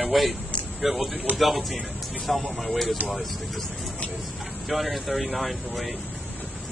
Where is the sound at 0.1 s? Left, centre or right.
Centre.